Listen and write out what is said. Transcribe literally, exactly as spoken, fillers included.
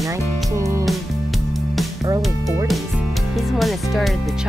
nineteen early forties. He's the one that started the